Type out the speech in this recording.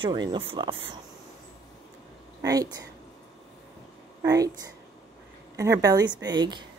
Enjoying the fluff. Right? Right? And her belly's big.